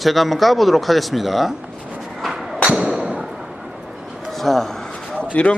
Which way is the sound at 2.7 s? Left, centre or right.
Centre.